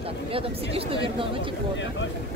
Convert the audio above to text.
Так, рядом сидишь, наверное, оно тепло, да?